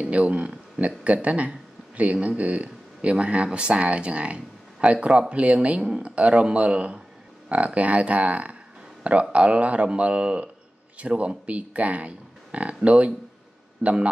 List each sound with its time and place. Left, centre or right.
0.0 s speech: right
13.8 s a man's voice: right